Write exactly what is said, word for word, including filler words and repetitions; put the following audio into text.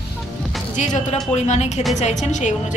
যে যতটা পরিমাণে খেতে চাইছেন সেই অনুযায়ী।